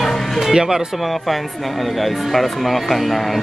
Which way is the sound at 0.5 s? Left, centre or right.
Centre.